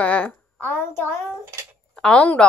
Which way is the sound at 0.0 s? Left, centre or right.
Centre.